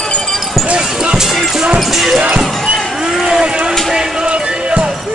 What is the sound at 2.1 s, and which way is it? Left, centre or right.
Music, right.